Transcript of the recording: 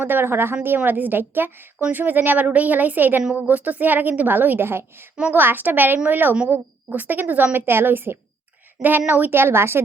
মধ্যে আবার হরাহান দিয়ে মোরা দিস ডাইকা, কোন সময় জানি আবার উড়েই হেলাইছে। এই দেন মগো গোস্ত চেহারা কিন্তু ভালোই দেখায়। মগো আশটা বেড়াই মইলেও মগো গোস্তে কিন্তু জমে তেল হইছে। দেখেন না ওই তেল বাসে।